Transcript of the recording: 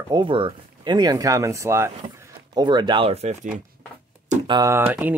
Over in the uncommon slot, over $1.50. Eeny,